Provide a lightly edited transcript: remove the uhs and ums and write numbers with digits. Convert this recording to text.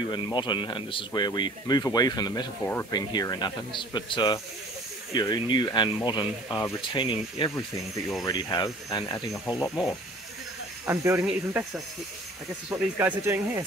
And modern, and this is where we move away from the metaphor of being here in Athens, but you know, new and modern are retaining everything that you already have and adding a whole lot more. And building it even better, which I guess is what these guys are doing here.